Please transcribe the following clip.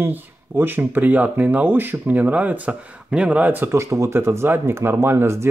Очень приятный на ощупь, мне нравится. Мне нравится то, что вот этот задник нормально сделан.